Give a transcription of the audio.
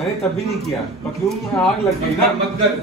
मैंने तब भी नहीं किया, पतलून में आग लग गई ना। मत कर।